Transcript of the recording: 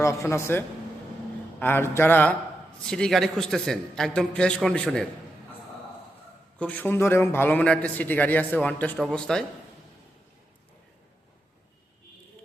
Option আছে। আর যারা city গাড়ি খুঁজতেছেন একদম ফ্রেশ কন্ডিশনের, খুব সুন্দর এবং ভালো মানের একটা সিটি গাড়ি আছে ওয়ান টেস্ট অবস্থায়।